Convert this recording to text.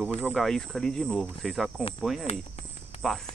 Eu vou jogar a isca ali de novo, vocês acompanham aí.